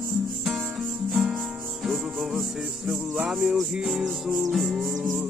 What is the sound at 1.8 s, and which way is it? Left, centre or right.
Music, centre.